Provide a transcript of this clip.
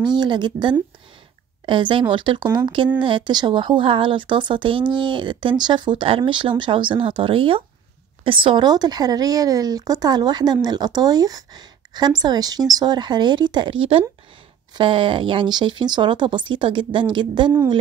جميلة جدا. زي ما قلت لكم ممكن تشوحوها على الطاسة تاني تنشف وتقرمش لو مش عاوزينها طرية. السعرات الحرارية للقطعة الواحدة من القطايف 25 سعر حراري تقريبا، فيعني شايفين سعراتها بسيطة جدا جدا.